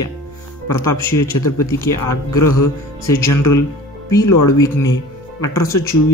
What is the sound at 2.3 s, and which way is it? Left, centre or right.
Speech, left.